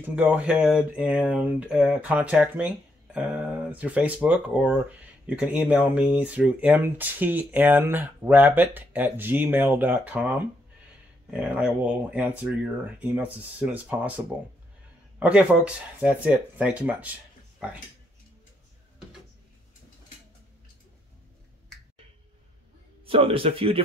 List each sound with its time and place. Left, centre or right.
0.0 s speech: centre
23.0 s a man's voice: right